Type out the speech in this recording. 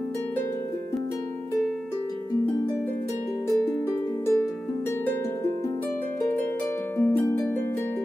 (no speech)